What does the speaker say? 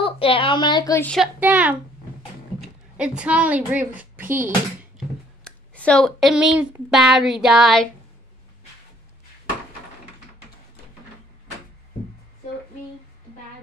It automatically shut down. It's only repeat. So it means battery died. So it means the battery.